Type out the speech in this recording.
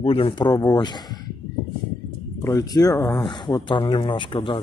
Будем пробовать пройти. Вот там немножко дальше.